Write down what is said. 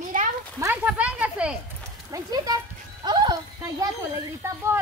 Mira, Mancha, véngase. Manchita. Oh, cállate, le grita vos.